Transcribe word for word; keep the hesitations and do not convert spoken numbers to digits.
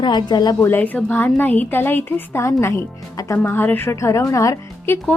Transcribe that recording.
ज्याला बोलायचं भान नाही त्याला इथे स्थान नाही. आता महाराष्ट्र ठरवणार की कोण.